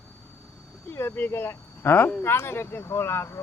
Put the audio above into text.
ကြည့်ပဲပေးကြလိုက် ဟမ် ကားနဲ့လည်းတင်ခေါ်လာဆို။